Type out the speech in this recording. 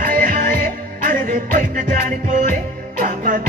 Hi hi అరే బయట జారిపోయే పాప.